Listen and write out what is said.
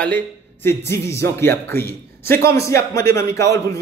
Pale, se divizyon ki ap kreye. Se kòmsi y ap mande Manmi Carole pou l.